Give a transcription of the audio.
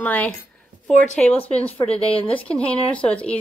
My 4 tablespoons for today in this container, so it's easy.